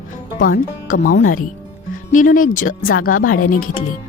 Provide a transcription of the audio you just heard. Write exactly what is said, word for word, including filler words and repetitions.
पण कमावणारी. नीलूने एक ज- जागा भाड्याने घेतली.